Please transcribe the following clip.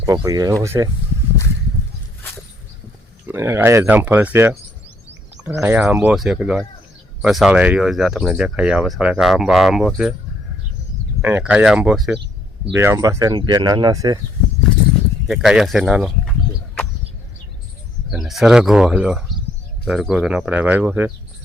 પપૈયો એવો છે. આયા જામફળ છે, આયા આંબો છે. કીધું વસાળા એરિયો જ્યાં તમને દેખાય, આ વસાળા આંબો છે. અહીંયા કાયા આંબો છે. બે આંબા છે ને બે નાના છે. એક આયા છે નાનો. અને સરગવો, જો સરગવો તો આપણે વાવ્યો છે.